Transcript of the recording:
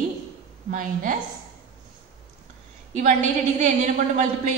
Minus ഈ 180 degree എന്നിനെ കൊണ്ട് multiply.